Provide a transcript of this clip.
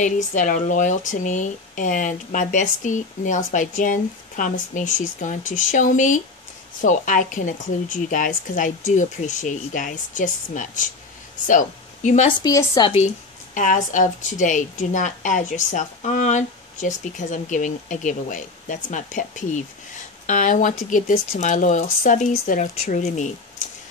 Ladies that are loyal to me, and my bestie, Nails by Jen, promised me she's going to show me so I can include you guys, because I do appreciate you guys just as much. So you must be a subby as of today. Do not add yourself on just because I'm giving a giveaway. That's my pet peeve. I want to give this to my loyal subbies that are true to me.